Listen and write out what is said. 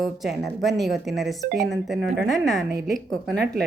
Channel. ಬನ್ನಿ, ಇವತ್ತಿನ recipe ಏನಂತ ನೋಡೋಣ. ನಾನು ಇಲ್ಲಿ ಕೊಕೊನಟ್.